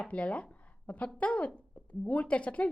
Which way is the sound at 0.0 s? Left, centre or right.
Left.